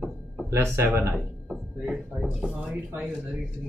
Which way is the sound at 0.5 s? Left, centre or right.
Right.